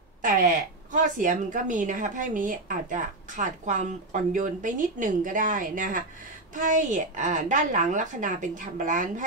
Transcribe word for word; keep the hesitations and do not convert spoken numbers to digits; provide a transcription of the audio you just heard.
แต่ข้อเสียมันก็มีนะคะไพ่นี้อาจจะขาดความอ่อนโยนไปนิดหนึ่งก็ได้นะคะไพ่ด้านหลังลัคนาเป็น Temperance